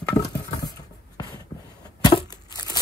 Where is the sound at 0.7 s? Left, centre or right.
Centre.